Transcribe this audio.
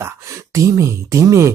ધીમે ધીમે.